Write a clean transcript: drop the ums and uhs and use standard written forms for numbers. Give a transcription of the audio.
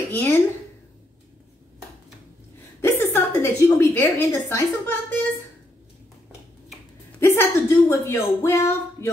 In. This is something that you're going to be very indecisive about this. This has to do with your wealth, your